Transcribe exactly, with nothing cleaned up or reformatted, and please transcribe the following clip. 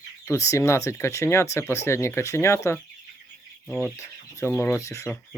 Тут сімнадцять каченят, це останні каченята. От, в цьому році, що.